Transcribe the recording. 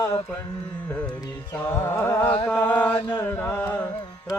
Pandharicha Kannada.